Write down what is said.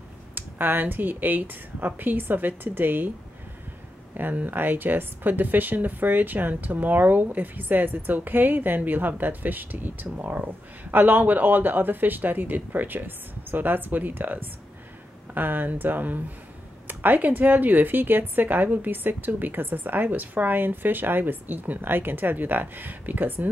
And he ate a piece of it today. And I just put the fish in the fridge, and tomorrow, if he says it's okay, then we'll have that fish to eat tomorrow, along with all the other fish that he did purchase. So that's what he does. And I can tell you, if he gets sick, I will be sick too, because as I was frying fish, I was eating. I can tell you that, because